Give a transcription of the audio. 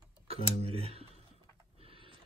Камере.